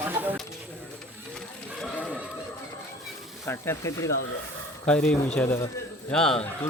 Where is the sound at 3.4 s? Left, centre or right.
Left.